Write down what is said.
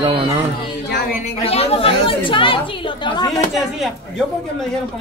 Ya vienen grabando. Así se decía. Yo porque me dijeron.